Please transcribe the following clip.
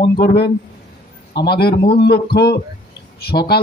করবেন। আমাদের মূল লক্ষ্য সকাল।